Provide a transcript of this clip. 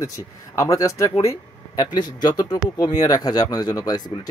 দিচ্ছি। আমরা চেষ্টা করি অ্যাটলিস্ট যতটুকু কমিয়ে রাখা যায় আপনাদের জন্য প্রাইসগুলো।